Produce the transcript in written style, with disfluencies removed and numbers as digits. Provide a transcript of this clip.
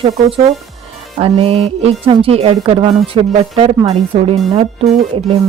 શકો છો. અને 1 ચમચી એડ કરવાનું છે બટર. મારી જોડે નહોતું એટલે.